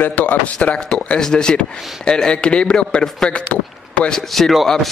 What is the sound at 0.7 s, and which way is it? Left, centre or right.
A man's voice, centre.